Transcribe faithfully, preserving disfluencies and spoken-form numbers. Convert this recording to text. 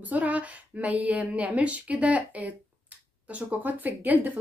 بسرعة، ما يعملش كده تشققات في الجلد في.